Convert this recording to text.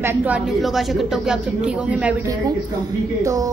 Back to our new vlog. आशा करता हूँ कि आप सब ठीक होंगे, मैं भी ठीक हूँ। तो।